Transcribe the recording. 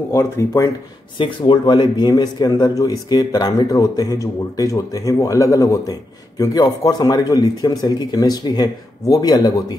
और 3.6 वोल्ट वाले BMS के अंदर जो इसके पैरामीटर होते हैं, जो वोल्टेज होते हैं, वो अलग अलग होते हैं, क्योंकि ऑफकोर्स हमारे जो लिथियम सेल की केमिस्ट्री है वो भी अलग होती है।